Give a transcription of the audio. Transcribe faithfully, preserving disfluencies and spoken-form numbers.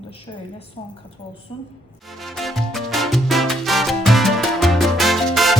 Bu da şöyle son kat olsun.